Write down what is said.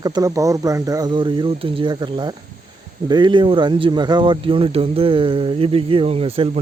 பக்கத்தில் power plant, அது ஒரு 25 ஏக்கரில் டெய்லியும் ஒரு 5 மெகாவாட் யூனிட் வந்து இபிக்கு இவங்க சேல்.